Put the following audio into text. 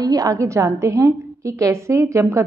आइए आगे जानते हैं कि कैसे जमका।